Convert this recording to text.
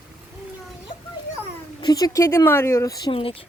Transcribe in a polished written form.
Küçük kedi mi arıyoruz şimdilik?